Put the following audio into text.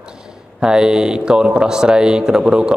ហើយកូនប្រុសស្រីគ្រប់រូបក៏។